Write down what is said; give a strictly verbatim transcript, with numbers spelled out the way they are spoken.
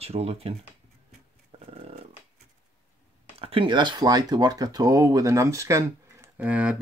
Looking. Uh, I couldn't get this fly to work at all with the nymph skin. Uh, I'd